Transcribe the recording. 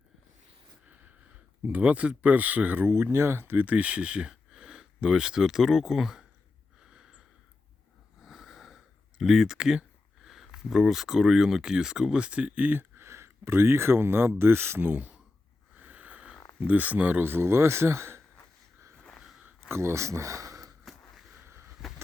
21 грудня 2024 року. Літки Броварського району Київської області, і приїхав на Десну. Десна розлилася. Класно.